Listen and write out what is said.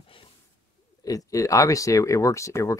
Obviously it works. It works.